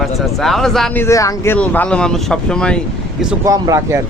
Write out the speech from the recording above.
আচ্ছা আচ্ছা, আমরা জানি যে আঙ্কেল ভালো মানুষ, সবসময় কিছু কম রাখে আর।